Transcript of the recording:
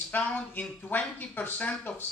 Found in 20% of